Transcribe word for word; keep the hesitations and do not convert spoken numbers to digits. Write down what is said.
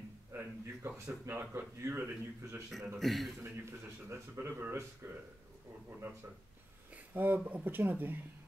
And you guys have now got, you're at a new position and Aviwe's in a new position. That's a bit of a risk, uh, or, or not so? Uh, opportunity.